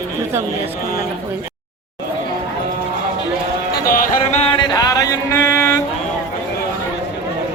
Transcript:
కృతం చేసుకుని పోయింది. ధర్మాణి ధారయన్.